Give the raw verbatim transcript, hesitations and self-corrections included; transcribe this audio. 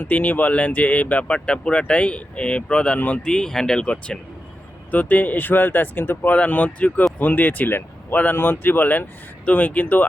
তিনি বললেন যে এই ব্যাপারটা পুরাটাই প্রধানমন্ত্রী হ্যান্ডেল করছেন। তো তিনি সোহেল তাজ কিন্তু প্রধানমন্ত্রীকে ফোন দিয়েছিলেন। প্রধানমন্ত্রী বলেন, তুমি কিন্তু।